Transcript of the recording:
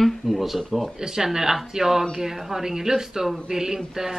Oavsett vad. Jag känner att jag har ingen lust och vill inte.